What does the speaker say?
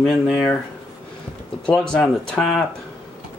In there. The plug's on the top.